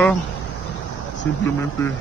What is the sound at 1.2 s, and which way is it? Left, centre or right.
Speech, centre.